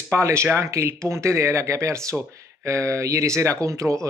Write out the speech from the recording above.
Spalle c'è anche il Pontedera che ha perso ieri sera contro